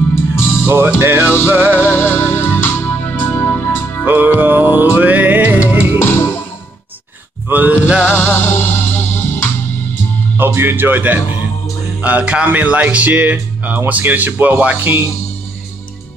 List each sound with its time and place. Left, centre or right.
0.7 s speech: right
1.9 s music: left
4.0 s music: right
5.9 s music: left
7.4 s a sound: right
8.1 s music: left
10.3 s speech: right